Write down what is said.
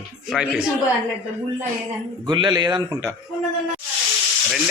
Fry piece. ఇంకో దాంట్లో పెడతా, గుళ్ళ ఏదని. గుల్ల లేదనుకుంటా. రెండు.